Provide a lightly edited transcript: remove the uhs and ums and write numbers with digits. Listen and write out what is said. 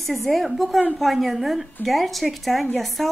Size bu kampanyanın gerçekten yasal